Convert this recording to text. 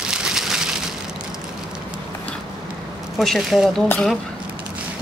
Poşetlere doldurup.